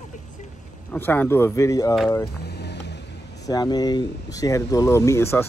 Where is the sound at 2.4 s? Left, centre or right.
Left.